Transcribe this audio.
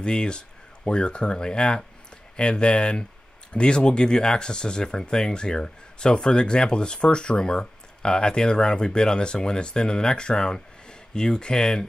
These where you're currently at, and then these will give you access to different things here. So for example, this first rumor, at the end of the round, if we bid on this and win this, then in the next round, you can